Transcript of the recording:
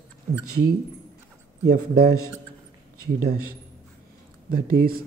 G F dash G dash, that is.